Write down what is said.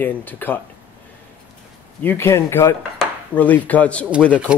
In to cut. You can cut relief cuts with a